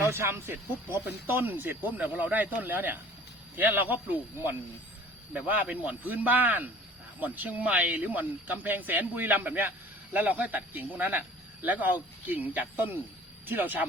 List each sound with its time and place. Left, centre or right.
0.0 s speech: right